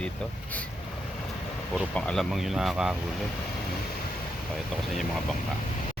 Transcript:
Dito. Puro pang alamang yung nakakahuli. Ano? Pakita ko sa inyo yung mga bangka.